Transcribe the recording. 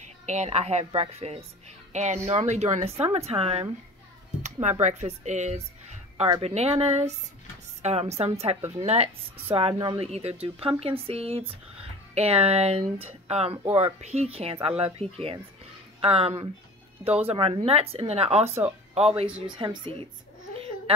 And I have breakfast. And normally during the summertime, my breakfast are bananas, some type of nuts. So I normally either do pumpkin seeds and or pecans. I love pecans. Those are my nuts, and then I also always use hemp seeds.